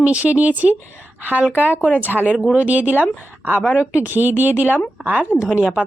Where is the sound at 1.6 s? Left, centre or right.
Right.